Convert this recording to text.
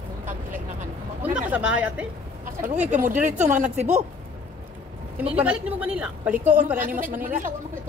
Buntag sila inahan. Punta ka sa bahay, ate. Aluwi kay mo diretso mga nagsibo. Imo pa Balik ni mo Manila. Palikoon para ni mas Manila. Wa man.